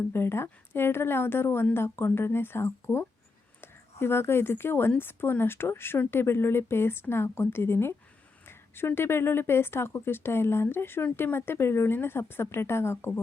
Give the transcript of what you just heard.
ಬೇಡ, ಎರಡರಲ್ಲಿ ಯಾವ್ದಾದ್ರು ಒಂದು ಹಾಕ್ಕೊಂಡ್ರೇ ಸಾಕು. ಇವಾಗ ಇದಕ್ಕೆ 1 ಸ್ಪೂನಷ್ಟು ಶುಂಠಿ ಬೆಳ್ಳುಳ್ಳಿ ಪೇಸ್ಟ್ನ ಹಾಕ್ಕೊತಿದ್ದೀನಿ. ಶುಂಠಿ ಬೆಳ್ಳುಳ್ಳಿ ಪೇಸ್ಟ್ ಹಾಕೋಕೆ ಇಷ್ಟ ಇಲ್ಲ ಅಂದರೆ ಶುಂಠಿ ಮತ್ತು ಬೆಳ್ಳುಳ್ಳಿನ ಸಪ್ರೇಟಾಗಿ ಹಾಕ್ಕೋಬೋದು.